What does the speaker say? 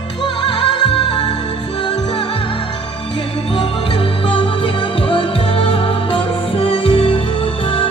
我乱走走，一步两步听无到，目屎又。